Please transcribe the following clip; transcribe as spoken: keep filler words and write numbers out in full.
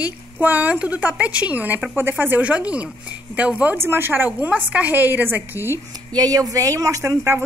Quanto do tapetinho, né, pra poder fazer o joguinho. Então, eu vou desmanchar algumas carreiras aqui, e aí eu venho mostrando pra vocês.